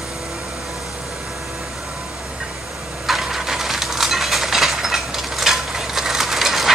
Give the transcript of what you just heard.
(no speech)